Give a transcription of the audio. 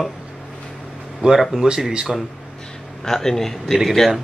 Gue harapin gue sih di diskon. Ah, ini gede-gedean.